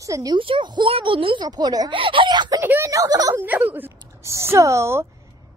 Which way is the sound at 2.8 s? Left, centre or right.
Right.